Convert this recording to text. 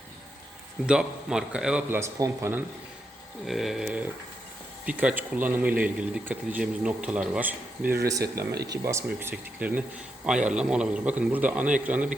DAP marka Evaplus pompanın birkaç kullanımıyla ilgili dikkat edeceğimiz noktalar var. Bir resetleme, iki basma yüksekliklerini ayarlama olabilir. Bakın, burada ana ekranda bir